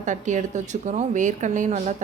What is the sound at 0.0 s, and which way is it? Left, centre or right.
A woman's voice, right.